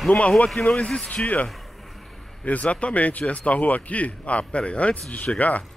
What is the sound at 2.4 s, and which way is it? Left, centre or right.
A man's voice, left.